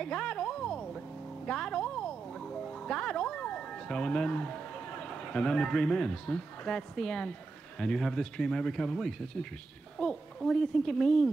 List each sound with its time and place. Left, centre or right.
0.0 s a sound: centre
1.4 s music: centre
5.0 s speech: centre